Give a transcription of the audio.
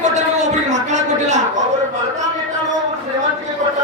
ಕೊಟ್ಟನು, ಒಬ್ರಿಗೆ ಮಕ್ಕಳ ಕೊಟ್ಟಿಲ್ಲ. ಒಬ್ರು ಬಡತನ ಇಟ್ಟಾನು, ಒಬ್ರು ಶ್ರೀಮಂತಿಕೆ.